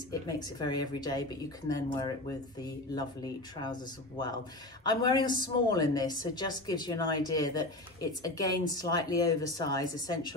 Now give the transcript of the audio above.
It makes it very everyday, but you can then wear it with the lovely trousers as well. I'm wearing a small in this, so it just gives you an idea that it's again slightly oversized. Escentual